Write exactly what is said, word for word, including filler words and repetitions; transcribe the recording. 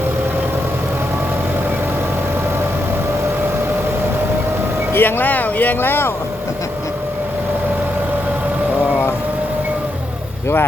เอียงแล้ว เอียงแล้ว โอ้ ถือว่า